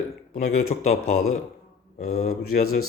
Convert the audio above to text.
Buna göre çok daha pahalı. Bu cihazı